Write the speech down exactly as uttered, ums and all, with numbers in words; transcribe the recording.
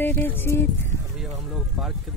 अभी अब हम लोग पार्क के।